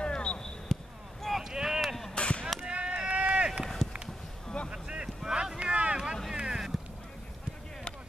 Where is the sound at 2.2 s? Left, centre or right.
Left.